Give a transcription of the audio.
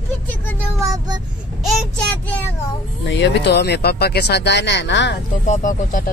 नहीं, अभी तो हमें पापा के साथ जाना है ना, तो पापा को चाटा।